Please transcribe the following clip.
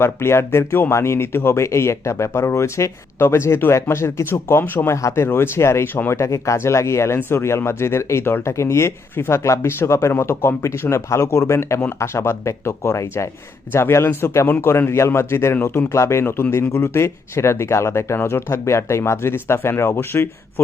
প্লেয়ারদেরকেও মানিয়ে নিতে হবে, এই একটা ব্যাপারও রয়েছে। তবে যেহেতু এক মাসের কিছু কম সময় হাতে রয়েছে, আর এই সময়টাকে কাজে লাগিয়ে অ্যালোনসো রিয়াল মাদ্রিদের এই দলটাকে নিয়ে ফিফা ক্লাব বিশ্বকাপের মতো কম্পিটিশনে ভালো করবেন এমন আশাবাদ ব্যক্ত করাই যায়। জাভি আলোনসো কেমন করেন রিয়াল মাদ্রিদের নতুন ক্লাবে নতুন দিনগুলোতে, সেটার দিকে আলাদা একটা নজর থাকবে। আর তাই মাদ্রিদিস্তা ফ্যানরা অবশ্যই।